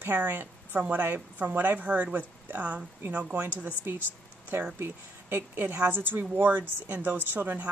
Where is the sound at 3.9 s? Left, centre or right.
Right.